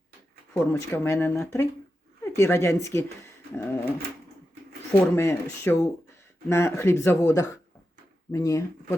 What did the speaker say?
Формочка в мене на три. Ті радянські форми, що на хлібзаводах мені.